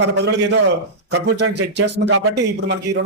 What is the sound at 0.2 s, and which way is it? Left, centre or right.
A man's voice, right.